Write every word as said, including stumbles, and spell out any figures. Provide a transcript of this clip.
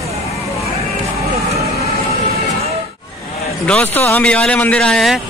दोस्तों हम ये वाले मंदिर आए हैं।